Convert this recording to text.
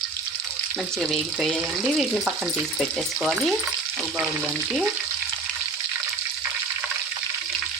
మంచిగా వేగిపోయాయండి. వీటిని పక్కన తీసి పెట్టేసుకోవాలి ఒక బౌల్లోనికి.